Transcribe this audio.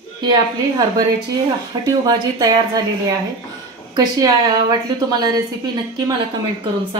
ही आपली हरभऱ्याची हटीव भाजी तयार झालेली आहे. कशी वाटली तुम्हाला रेसिपी, नक्की मला कमेंट करून सांगा.